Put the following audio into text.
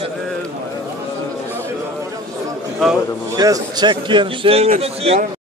Kes çek yen, şey ver.